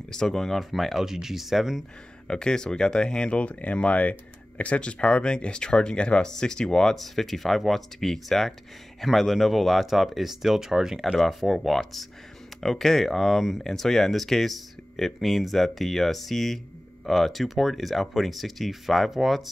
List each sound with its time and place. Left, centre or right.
0.1 s speech: centre
2.2 s speech: centre